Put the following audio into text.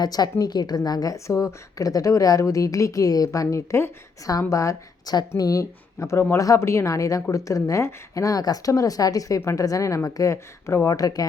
சட்னி கேட்டிருந்தாங்க. ஸோ கிட்டத்தட்ட ஒரு 60 இட்லிக்கு பண்ணிவிட்டு சாம்பார், சட்னி, அப்புறம் மிளகா பொடியும் நானே தான் கொடுத்துருந்தேன். ஏன்னா கஸ்டமரை சாட்டிஸ்ஃபை பண்ணுறது தானே நமக்கு. அப்புறம் வாட்டர் can.